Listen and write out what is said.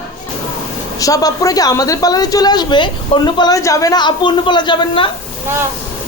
সব আপুরা কি আমাদের পার্লারে চলে আসবে? অন্য পার্লারে যাবে না? আপু, অন্য পার্লারে যাবেন না? না।